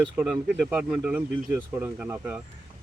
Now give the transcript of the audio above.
చేసుకోవడానికి, డిపార్ట్మెంట్ వాళ్ళని బిల్ చేసుకోవడానికి అన్న ఒక.